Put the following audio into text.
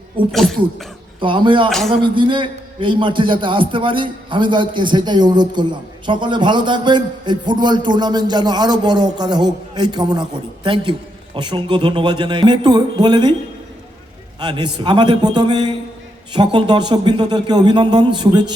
উপস্থিত। তো আমি আগামী দিনে এই মাঠে যাতে আসতে পারি, হামিদাকে সেটাই অনুরোধ করলাম। সকলে ভালো থাকবেন, এই ফুটবল টুর্নামেন্ট যেন আরও বড় আকারে হোক এই কামনা করি। Thank you. অসংখ্য ধন্যবাদ জানাই। আমি একটু বলে দিই। হ্যাঁ, নিশ্চয়ই। আমাদের প্রথমে সকল দর্শকবৃন্দদেরকে অভিনন্দন, শুভেচ্ছা।